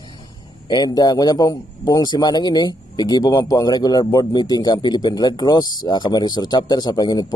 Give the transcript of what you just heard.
And ngunyan pong semanang ini, pigibo man po ang regular board meeting kan Philippine Red Cross Camarines Sur Chapter sa pangenot po.